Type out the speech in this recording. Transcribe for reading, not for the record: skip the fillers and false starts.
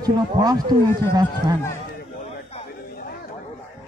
ছিল, পরাস্ত হয়েছে ব্যাটসম্যান।